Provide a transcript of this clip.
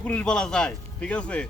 পুরুষ বলা যায়, ঠিক আছে।